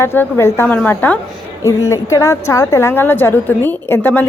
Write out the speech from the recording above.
వరకు వెళ్తామన్నమాట. ఇది ఇక్కడ చాలా తెలంగాణలో జరుగుతుంది. ఎంతమంది.